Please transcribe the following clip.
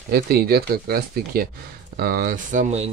Это идет как раз-таки самая